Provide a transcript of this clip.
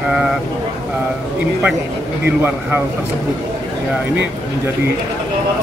Impact di luar hal tersebut. Ya, ini menjadi.